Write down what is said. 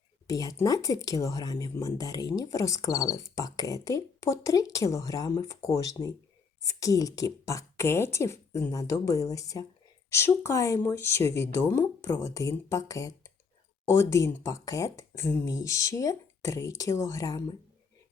15 кілограмів мандаринів розклали в пакети по 3 кілограми в кожний. Скільки пакетів знадобилося? Шукаємо, що відомо про один пакет. Один пакет вміщує 3 кілограми.